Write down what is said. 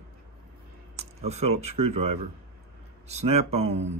A Phillips screwdriver, Snap-on.